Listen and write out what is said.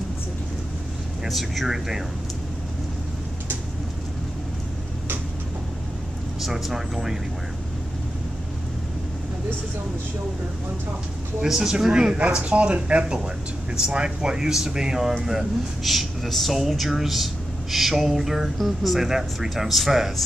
And secure it down. So it's not going anywhere. Now this is on the shoulder, on top. This is if you're gonna, that's called an epaulette. It's like what used to be on the soldier's shoulder. Say that 3 times fast.